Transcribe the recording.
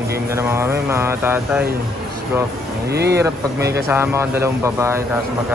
Game na naman kami, mga tatay. Let's go. Ang hirap pag may kasama kang dalawang babae tapos mag